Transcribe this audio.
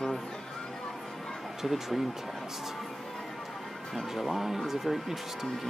To the Dreamcast. Now, July is a very interesting game.